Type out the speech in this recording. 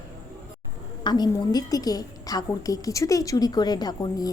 আমি মন্দির থেকে ঠাকুরকে কিছুতেই চুরি করে ঠাকুর নিয়ে।